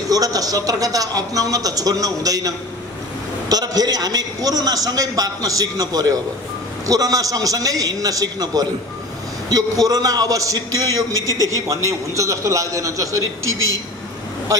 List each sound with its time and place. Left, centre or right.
0.1 s a man's voice: right